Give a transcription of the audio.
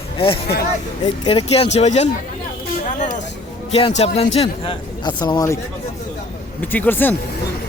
এটা কে আনছে ভাইজান? কে আনছে? আপনি আনছেন? আসসালামু আলাইকুম। বিক্রি করছেন?